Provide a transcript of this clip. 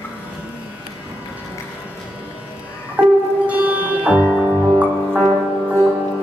(no speech)